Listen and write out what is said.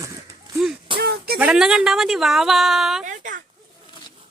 ഇവിടെ നിന്ന് കണ്ടാ മതി. വാ വാ.